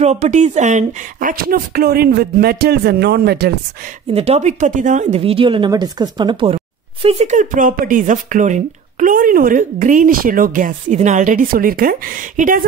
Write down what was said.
Properties and action of chlorine with metals and non metals. இந்த topic பற்றி தான் இந்த வீடியோவில் நம்ம டிஸ்கஸ் பண்ண போகிறோம். Physical properties of chlorine. Chlorine ஒரு greenish yellow case. இது நான் ஆல்ரெடி சொல்லியிருக்கேன். It has